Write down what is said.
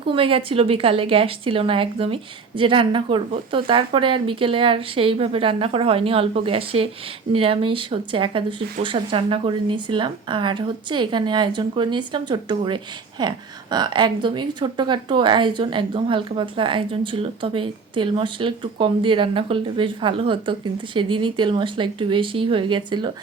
কমে গেছিলো বিকালে, গ্যাস ছিল না একদমই যে রান্না করব। তো তারপরে আর বিকেলে আর সেইভাবে রান্না করা হয়নি, অল্প গ্যাসে নিরামিষ হচ্ছে একাদশীর প্রসাদ রান্না করে নিয়েছিলাম। আর হচ্ছে এখানে আয়োজন করে নিয়েছিলাম ছোট্ট করে, হ্যাঁ একদমই ছোট্টখাট্ট আয়োজন, একদম হালকা পাতলা আয়োজন ছিল। তবে তেল মশলা একটু কম দিয়ে রান্না করলে বেশ ভালো হতো, কিন্তু সেদিনই তেল মশলা একটু বেশিই হয়ে গেছিলো।